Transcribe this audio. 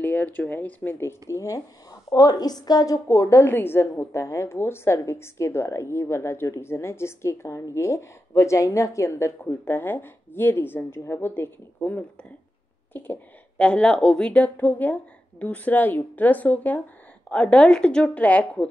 Layer जो है इसमें देखती हैं। और इसका जो कोडल रीजन होता है वो सर्विक्स के द्वारा, ये वाला जो रीजन है जिसके कारण ये वजाइना के अंदर खुलता है, ये रीजन जो है वो देखने को मिलता है। ठीक है, पहला ओविडक्ट हो गया, दूसरा यूट्रस हो गया। अडल्ट जो ट्रैक होता